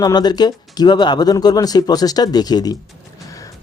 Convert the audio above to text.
আপনাদেরকে কীভাবে আবেদন করবেন সেই প্রসেসটা দেখিয়ে দিই।